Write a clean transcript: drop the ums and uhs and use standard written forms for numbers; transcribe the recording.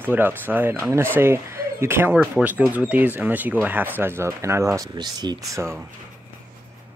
Foot outside. I'm gonna say you can't wear Forcefields with these unless you go a half size up, and I lost the receipt, so.